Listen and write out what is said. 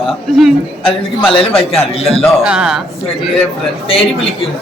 അത് എനിക്ക് മലയാളം വായിക്കാൻ അറിയില്ലല്ലോ. So എന്റെ friend പേര് വിളിക്കും.